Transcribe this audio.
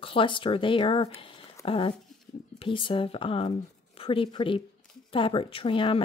cluster there, a piece of pretty, pretty fabric trim.